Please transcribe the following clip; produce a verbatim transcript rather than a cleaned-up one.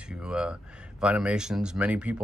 To uh, Vinimations. Many people.